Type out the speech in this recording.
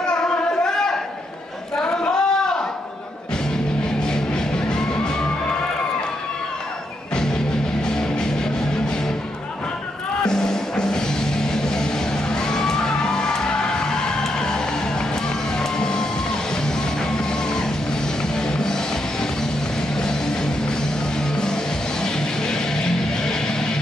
कहाँ है बे? सांभा।